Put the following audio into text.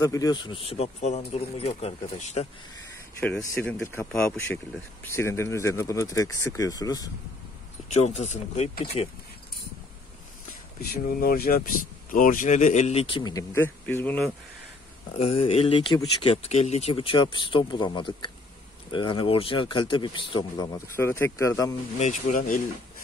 Biliyorsunuz sübap falan durumu yok arkadaşlar. Şöyle silindir kapağı bu şekilde. Silindirin üzerine bunu direkt sıkıyorsunuz. Contasını koyup bitiyor. Biz şimdi bunun orijinali 52 milimdi. Biz bunu 52,5 yaptık. 52,5'a piston bulamadık. Hani orijinal kalite bir piston bulamadık. Sonra tekrardan mecburen.